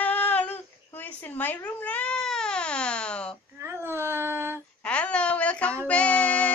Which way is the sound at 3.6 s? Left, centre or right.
Right.